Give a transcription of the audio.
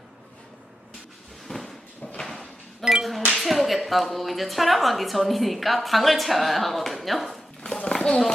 너 당 채우겠다고 이제 촬영하기 전이니까 당을 채워야 하거든요. 맞아.